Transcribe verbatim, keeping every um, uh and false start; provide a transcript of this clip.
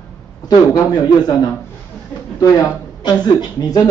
对，我刚刚没有一二三啊，对啊，但是你真的。